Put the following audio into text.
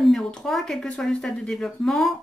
Numéro 3, quel que soit le stade de développement,